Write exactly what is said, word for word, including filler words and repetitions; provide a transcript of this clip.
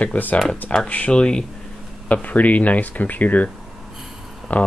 Check this out. It's actually a pretty nice computer.